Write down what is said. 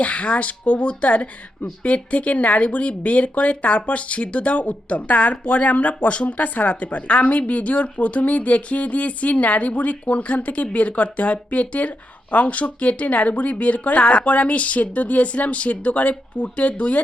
হাঁস কবুতর পেট থেকে নাড়িভুঁড়ি বের করে তারপর সিদ্ধ দেওয়া উত্তম। তারপরে আমরা পশমটা ছাড়াতে পারি। আমি ভিডিওর প্রথমেই দেখিয়ে দিয়েছি নাড়িভুঁড়ি কোনখান থেকে বের করতে হয়। পেটের অংশ কেটে নাড়িভুঁড়ি বের করে তারপর আমি সেদ্ধ দিয়েছিলাম, সেদ্ধ করে পুটে ধুয়ে।